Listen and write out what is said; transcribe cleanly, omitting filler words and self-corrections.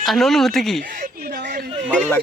আর অনুভূতি কি?